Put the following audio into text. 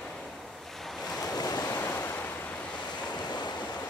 (no speech)